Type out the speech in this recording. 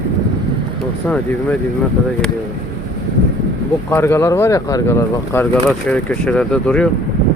Baksana dibime dibime kadar geliyorlar. Bu kargalar var ya, kargalar, bak kargalar şöyle köşelerde duruyor.